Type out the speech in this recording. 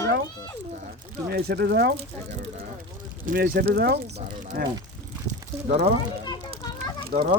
যাও, তুমি এই সাইডে যাও, তুমি এই সাইডে যাও। হ্যাঁ, ধরো ধরো।